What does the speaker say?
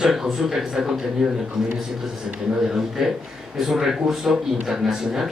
De consulta que está contenido en el convenio 169 de la OIT es un recurso internacional.